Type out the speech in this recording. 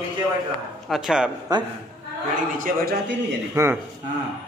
नीचे बैठ रहा है। अच्छा, हैं? पेड़ के नीचे बैठ रहा है तीनों जने। हाँ। हाँ।